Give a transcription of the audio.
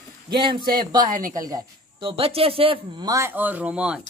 Game से बाहर निकल गए। तो बचे सिर्फ मैं और रोमान।